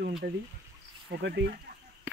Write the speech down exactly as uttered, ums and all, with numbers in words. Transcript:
ఉంటుంది. ఒకటి.